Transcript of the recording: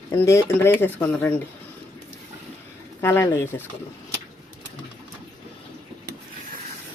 ఇందులో వేసేసుకుందాం రండి, కళాయిలో వేసేసుకుందాం.